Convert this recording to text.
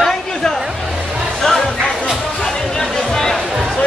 Thank you sir.